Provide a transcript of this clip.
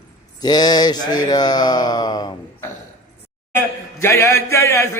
Jai Sriram. Jaya Jaya.